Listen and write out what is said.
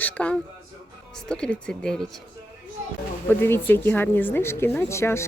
139. Подивіться, які гарні знижки на чашки.